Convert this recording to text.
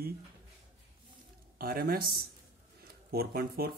RMS 4.4.